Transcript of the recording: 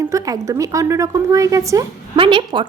কিন্তু একদমই অন্যরকম হয়ে গেছে। মানে।